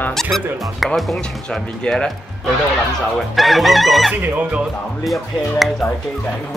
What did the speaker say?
咁喺工程上面嘅嘢咧，佢都好撚手嘅。冇咁講，千祈唔好講。嗱，咁呢一 pair 咧就喺機頂。